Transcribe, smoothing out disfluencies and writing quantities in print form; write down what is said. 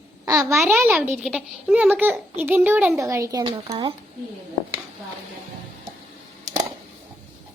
ആ വരാൽ അവിടെ ഇരിക്കട്ടെ. ഇനി നമുക്ക് ഇതിന്റെ കൂടെ എന്തോ കഴിക്കാൻ നോക്കാവേ.